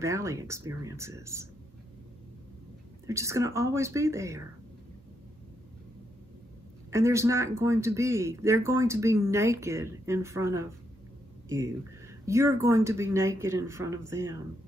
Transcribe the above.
Valley experiences. They're just going to always be there. And there's not going to be, they're going to be naked in front of you. You're going to be naked in front of them.